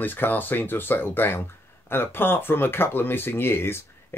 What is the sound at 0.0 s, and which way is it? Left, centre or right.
Speech, left.